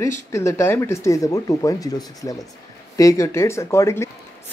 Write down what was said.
Till the time it stays above 2.06 levels. Take your trades accordingly.